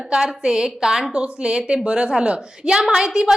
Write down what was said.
सरकारचे कान टोचले ते बरं झालं. या माहिती.